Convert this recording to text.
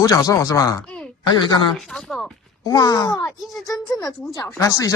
独角兽是吧？嗯。还有一个呢？小狗。哇！一只真正的独角兽。来试一下。